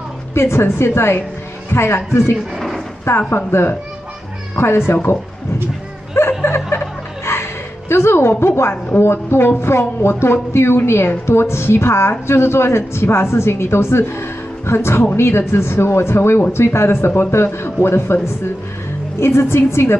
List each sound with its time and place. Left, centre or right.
0.3 s a woman's voice: left
2.5 s a sound: centre
3.1 s a woman's voice: left
6.4 s a sound: left
7.3 s music: left
7.9 s a woman's voice: left